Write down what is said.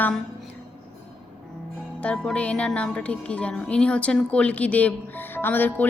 তারপরে এনার নামটা ঠিক কী জানো, ইনি হচ্ছেন কল্কি দেব। আমাদের।